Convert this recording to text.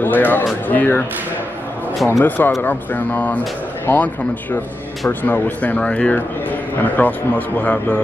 Lay out our gear. So on this side that I'm standing on, oncoming shift personnel will stand right here, and across from us we'll have the